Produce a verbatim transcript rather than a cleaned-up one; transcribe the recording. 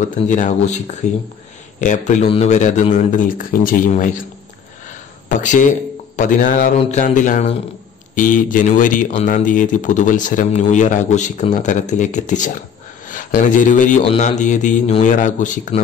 ഇരുപത്തഞ്ചിന് ആഘോഷിക്കുകയും ഏപ്രിൽ ഒന്ന് വരെ അത് നീണ്ടു നിൽക്കുകയും ചെയ്യുമായിരുന്നു. പക്ഷേ പതിനാറാം നൂറ്റാണ്ടിലാണ് ഈ ജനുവരി ഒന്നാം തീയതി പുതുവത്സരം ന്യൂ ഇയർ ആഘോഷിക്കുന്ന തരത്തിലേക്ക് എത്തിച്ചേർന്നത്. അങ്ങനെ ജനുവരി ഒന്നാം തീയതി ന്യൂ ഇയർ ആഘോഷിക്കുന്ന.